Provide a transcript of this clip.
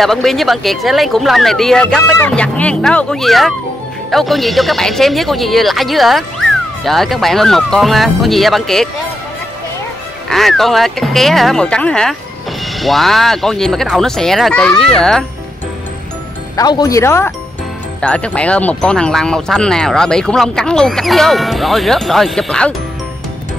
Bạn Bin với bạn Kiệt sẽ lấy khủng long này đi gấp mấy con vật nghe. Đâu con gì hả? Đâu con gì cho các bạn xem với, con gì lạ dữ hả? Trời ơi các bạn ơi, một con gì vậy bạn Kiệt? À con cái ké hả, màu trắng hả? Wow, con gì mà cái đầu nó xè ra kỳ dữ hả? Đâu con gì đó? Trời ơi các bạn ơi, một con thằn lằn màu xanh nè, rồi bị khủng long cắn luôn, cắn vô rồi rớt rồi, chụp lỡ.